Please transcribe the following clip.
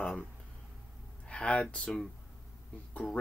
Had some great.